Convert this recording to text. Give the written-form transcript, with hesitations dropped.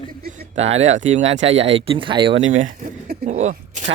ตายแล้วทีมงานชายใหญ่กินไข่วันนี้ไหมโอ้ไข่